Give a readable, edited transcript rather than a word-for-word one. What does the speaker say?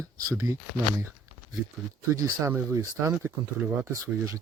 Собі на них відповідь. Тоді саме ви станете контролювати своє життя.